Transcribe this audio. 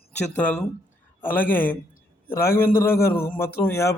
చిత్రాలు. అలాగే రాఘవేంద్రరావు గారు మొత్తం 50.